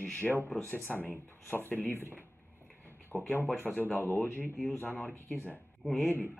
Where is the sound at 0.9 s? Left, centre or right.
Centre.